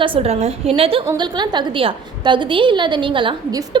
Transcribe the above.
சொல்கிறாங்க, என்னது உங்களுக்கெல்லாம் தகுதியா? தகுதியே இல்லாத நீங்களாம் கிஃப்ட்.